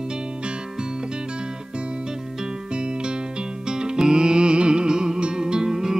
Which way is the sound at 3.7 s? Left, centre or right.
Centre.